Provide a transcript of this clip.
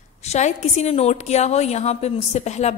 शायद किसी ने नोट किया हो, यहाँ पे मुझसे पहला।